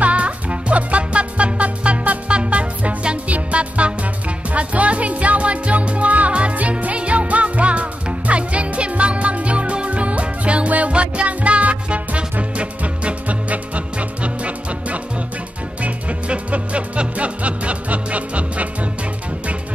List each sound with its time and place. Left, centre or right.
0.0 s music: right